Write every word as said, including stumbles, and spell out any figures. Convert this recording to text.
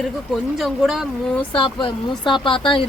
இருக்கு. கொஞ்சம் கூட மூசாப்ப மூசாப்பா தான்.